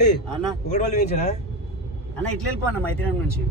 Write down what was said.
అన్న. కూకట్పల్లి నుంచేనా? అన్న ఇట్లా వెళ్ళిపో అన్న మైత్రి నుంచి.